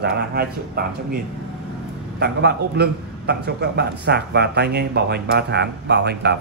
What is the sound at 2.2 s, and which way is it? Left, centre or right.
A man's voice, right.